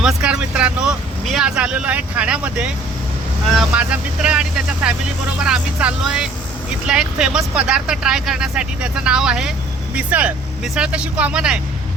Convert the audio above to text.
नमस्कार मित्रांनो, मी आज आलेलो आहे ठाण्यामध्ये. माझा मित्र आणि त्याच्या फॅमिलीबरोबर आम्ही चाललो आहे इथला एक फेमस पदार्थ ट्राय करण्यासाठी. त्याचं नाव आहे मिसळ. मिसळ तशी कॉमन आहे.